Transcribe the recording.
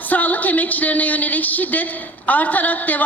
Sağlık emekçilerine yönelik şiddet artarak devam.